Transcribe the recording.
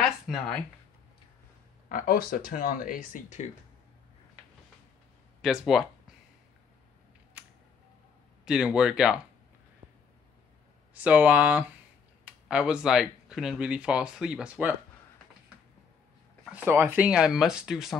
Last night, I also turned on the AC too. Guess what? Didn't work out. So I was like, couldn't really fall asleep as well. So I think I must do some.